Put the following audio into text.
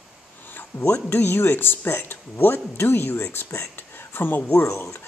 What do you expect? What do you expect from a world